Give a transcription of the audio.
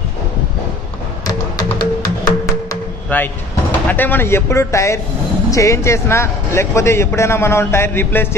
right, అంటే మనం ఎప్పుడు టైర్ చేంజ్ చేసినా లేకపోతే ఎప్పుడైనా మనం టైర్ రీప్లేస్